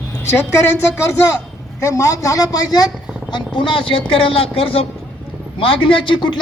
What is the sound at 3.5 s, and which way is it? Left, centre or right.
Speech, left.